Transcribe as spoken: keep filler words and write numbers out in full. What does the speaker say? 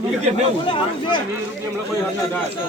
પાંચસો ને વીસ રૂપિયા લખો.